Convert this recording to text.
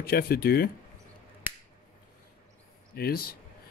What you have to do is